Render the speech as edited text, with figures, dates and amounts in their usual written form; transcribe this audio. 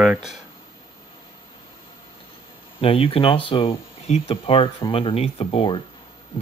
Correct. Now you can also heat the part from underneath the board.